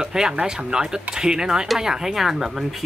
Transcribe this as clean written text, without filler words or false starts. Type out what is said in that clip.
ถ้าอยากได้ฉ่ำน้อยก็เทน้อยๆถ้าอยากให้งานแบบมัน